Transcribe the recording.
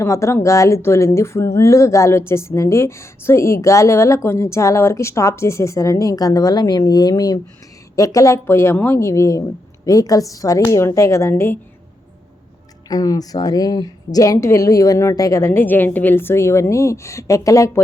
మాత్రం గాలి తోలింది, ఫుల్గా గాలి వచ్చేసిందండి. సో ఈ గాలి వల్ల కొంచెం చాలా వరకు స్టాప్ చేసేసారండి. ఇంకా అందువల్ల మేము ఏమీ ఎక్కలేకపోయాము. ఇవి వెహికల్స్ సారీ ఇవి ఉంటాయి కదండి, sorry giant wheel ఇవన్నీ ఉంటాయి కదండి, జైంట్ వీల్స్ ఇవన్నీ ఎక్కలేకపోయాము.